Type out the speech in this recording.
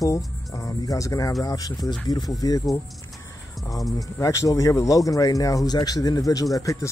You guys are gonna have the option for this beautiful vehicle. I'm actually over here with Logan right now, who's actually the individual that picked this